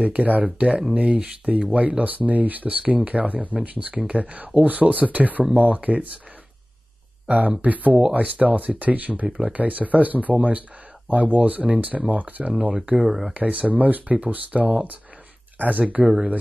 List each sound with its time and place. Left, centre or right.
0.0 s speech: right
5.4 s speech: right
5.7 s speech: right
7.2 s speech: right